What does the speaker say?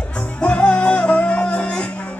Whoa.